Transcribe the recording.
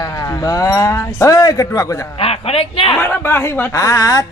બસ. એ ગટવા ગોજા. હા, ખરેખ ને. અમારા બા હી વાત. હા.